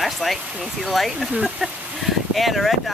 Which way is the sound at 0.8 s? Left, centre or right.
Centre.